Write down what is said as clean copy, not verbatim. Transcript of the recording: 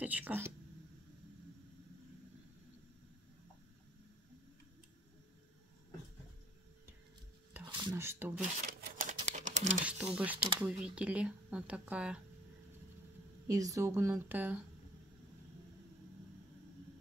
Так, на чтобы увидели, вот такая изогнутая.